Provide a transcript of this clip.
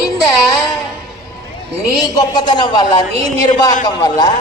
నీ గొప్పతనం వల్ల, నీ నిర్వాకం వల్ల.